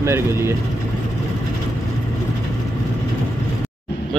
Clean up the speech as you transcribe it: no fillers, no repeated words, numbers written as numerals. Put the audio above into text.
मेरे के लिए।